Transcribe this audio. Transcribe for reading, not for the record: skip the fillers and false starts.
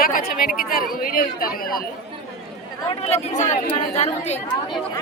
కొంచెం వెనక్కి జరుగు, వీడియో ఇస్తారు కదా వాళ్ళు. జరుగుతాయి.